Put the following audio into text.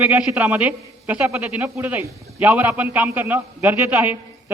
वेगवेगळ्या क्षेत्रामध्ये कशा पद्धतीनं पुढे जाईल यावर आपण काम करणं गरजेचं आहे.